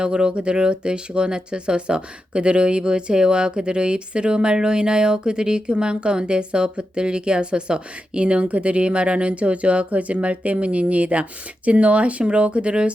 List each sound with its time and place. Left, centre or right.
0.0 s speech: centre